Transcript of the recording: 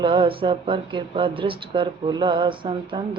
सब पर कृपा दृष्टि कर फूला। संतन।